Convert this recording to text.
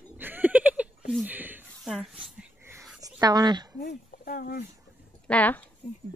Tsis tau na. Lais los?